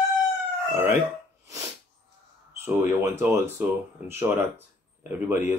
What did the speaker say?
All right. So you want to also ensure that everybody is